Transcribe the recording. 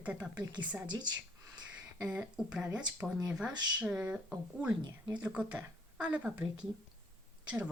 Te papryki sadzić, uprawiać, ponieważ ogólnie, nie tylko te, ale papryki czerwone.